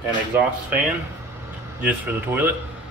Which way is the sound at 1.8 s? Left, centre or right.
Centre.